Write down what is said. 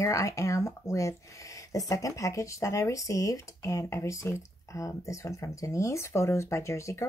Here I am with the second package that I received, and I received this one from Denise, Photos by Jerseygirl.